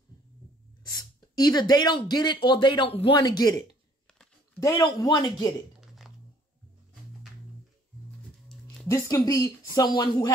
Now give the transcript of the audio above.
Either they don't get it or they don't want to get it. They don't want to get it. This can be someone who